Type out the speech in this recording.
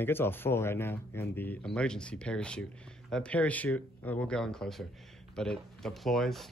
It's all full right now, and the emergency parachute. That parachute, we'll go in closer, but it deploys.